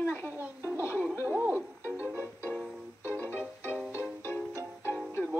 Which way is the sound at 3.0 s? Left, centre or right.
Left.